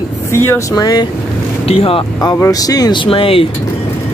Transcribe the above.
Fire smage. De har appelsinsmag.